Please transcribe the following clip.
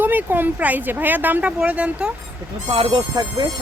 একদমই কম প্রাইসে। ভাইয়া, দামটা বলে দেন তো। এটা পার গজ থাকবে।